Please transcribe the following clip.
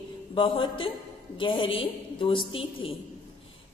बहुत गहरी दोस्ती थी।